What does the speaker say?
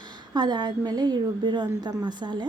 ಅದಾದಮೇಲೆ ಈ ರುಬ್ಬಿರೋ ಅಂಥ ಮಸಾಲೆ.